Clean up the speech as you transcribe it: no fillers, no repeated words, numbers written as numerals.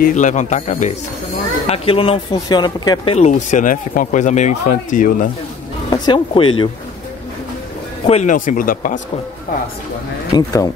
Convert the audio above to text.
Levantar a cabeça. Aquilo não funciona porque é pelúcia, né? Fica uma coisa meio infantil, né? Pode ser um coelho. Coelho não é o símbolo da Páscoa? Páscoa, né? Então,